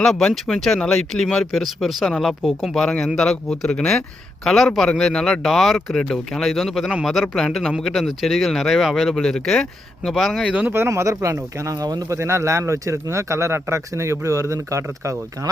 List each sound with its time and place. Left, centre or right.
0.0 s speech: centre
2.4 s speech: centre
3.7 s speech: centre
4.4 s speech: centre
10.4 s speech: centre
10.8 s speech: right
11.7 s speech: right
12.1 s speech: right